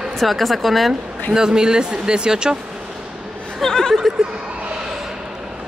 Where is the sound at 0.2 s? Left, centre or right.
Centre.